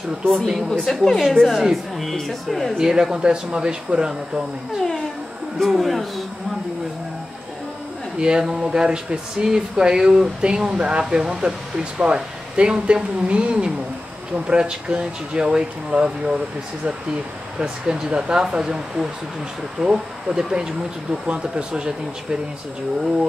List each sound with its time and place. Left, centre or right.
0.7 s a woman's voice: centre
2.8 s speech: centre
5.6 s a woman's voice: centre
8.2 s speech: centre
17.6 s speech: centre